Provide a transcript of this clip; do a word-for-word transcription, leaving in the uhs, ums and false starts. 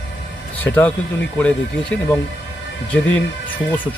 সেটাও কিন্তু উনি করে দেখিয়েছেন। এবং যেদিন শুভ সূচনা।